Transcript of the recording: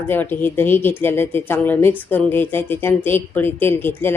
अर्ध्या वाटी हे दही घेतलेलं आहे, ते चांगलं मिक्स करून घ्यायचं आहे. त्याच्यानंतर एक पळी तेल घेतलेलं.